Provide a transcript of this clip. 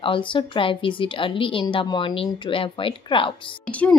Also try visit early in the morning to avoid crowds. Did you